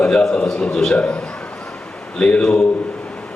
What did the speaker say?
ప్రజా సదస్సులు చూశాను. లేదు.